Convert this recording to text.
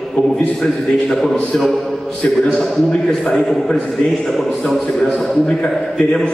Como vice-presidente da Comissão de Segurança Pública, estarei como presidente da Comissão de Segurança Pública. Teremos